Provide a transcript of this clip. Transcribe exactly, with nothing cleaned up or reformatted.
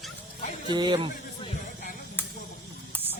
เกม